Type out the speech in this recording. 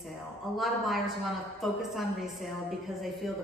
A lot of buyers want to focus on resale because they feel the